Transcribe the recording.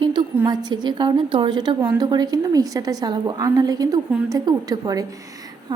কিন্তু ঘুমাচ্ছে, যে কারণে দরজাটা বন্ধ করে কিন্তু মিক্সচারটা চালাবো, আর নাহলে কিন্তু ঘুম থেকে উঠে পড়ে।